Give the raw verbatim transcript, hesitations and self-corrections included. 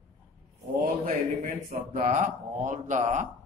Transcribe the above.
All the elements of the all the.